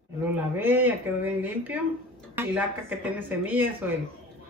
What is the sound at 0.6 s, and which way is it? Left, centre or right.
Speech, centre.